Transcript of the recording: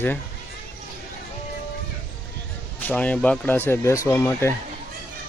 છે. તો અહીંયા બાકડા છે બેસવા માટે.